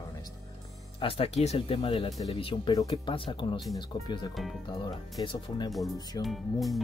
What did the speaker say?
Esto. Hasta aquí es el tema de la televisión, pero ¿qué pasa con los cinescopios de computadora? Que eso fue una evolución muy,